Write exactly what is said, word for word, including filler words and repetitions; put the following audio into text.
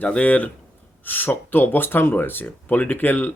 যাদের শক্ত অবস্থান রয়েছে, পলিটিক্যাল।